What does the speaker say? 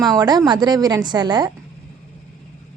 அம்மாவோட மதுரை வீரன் சிலை.